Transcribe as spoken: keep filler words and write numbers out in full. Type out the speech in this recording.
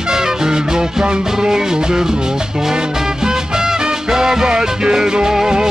Que el rock and roll lo derrotó. Caballero.